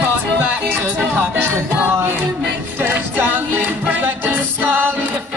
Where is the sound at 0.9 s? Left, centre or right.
Right.